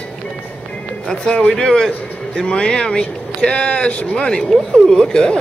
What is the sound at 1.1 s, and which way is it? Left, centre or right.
Speech, centre.